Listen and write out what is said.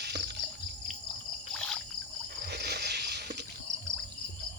(no speech)